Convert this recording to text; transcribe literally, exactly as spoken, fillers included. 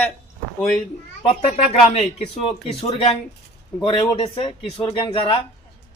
ওই প্রত্যেকটা গ্রামে কিছু কিশোর গ্যাং গড়ে উঠেছে। কিশোর গ্যাং যারা।